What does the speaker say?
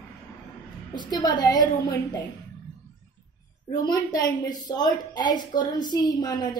उसके बाद आया Roman time. Roman time में salt as currency माना।